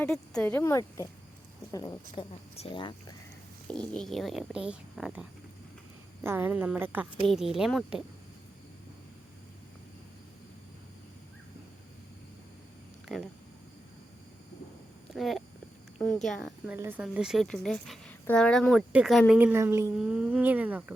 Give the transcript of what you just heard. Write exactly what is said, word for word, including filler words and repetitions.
അടുത്തൊരു മൊട്ട് നിങ്ങൾക്ക് കാണിച്ചു തരാം. അയ്യോ, എവിടെ? അതാ, ഇതാണ് നമ്മുടെ കാവേരിയിലെ മൊട്ട്. കണ്ടോ? എനിക്ക് നല്ല സന്തോഷമായിട്ടുണ്ട്. അപ്പോൾ നമ്മുടെ മൊട്ട് കാണണമെങ്കിൽ നമ്മളിങ്ങനെ നോക്കണം.